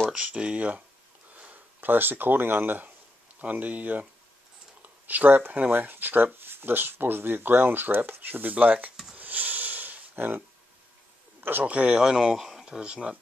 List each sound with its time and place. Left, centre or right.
0.1 s speech: centre
1.5 s speech: right
3.3 s speech: right
9.1 s a sound: right
11.6 s speech: right
12.0 s speech: centre